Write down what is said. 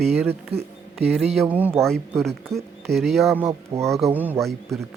பேருக்கு தெரியவும் வாய்ப்பு இருக்குது, தெரியாமல் போகவும் வாய்ப்பு இருக்குது.